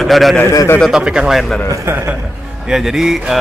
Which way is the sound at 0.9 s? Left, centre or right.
Centre.